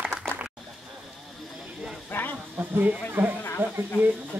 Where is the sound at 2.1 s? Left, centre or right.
Left.